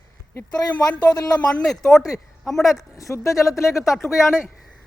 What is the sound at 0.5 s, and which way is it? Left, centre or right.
Speech, left.